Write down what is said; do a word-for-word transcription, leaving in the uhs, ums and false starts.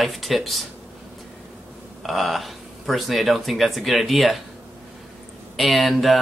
Life tips. Uh, personally, I don't think that's a good idea. And uh,